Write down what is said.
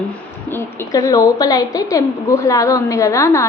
ఇక్కడ లోపలైతే గుహలాగా ఉంది కదా.